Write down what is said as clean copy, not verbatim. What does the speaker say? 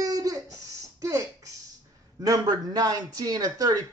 Sticks, number 19 of 35.